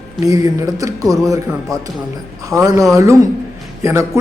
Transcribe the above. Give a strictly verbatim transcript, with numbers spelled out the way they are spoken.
நீர் என்னிடத்திற்கு வருவதற்கு நான் பாத்திரன் அல்ல, ஆனாலும் எனக்குள்.